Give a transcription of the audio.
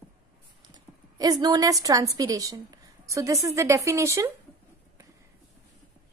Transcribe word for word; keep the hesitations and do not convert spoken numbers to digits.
is known as transpiration. So this is the definition.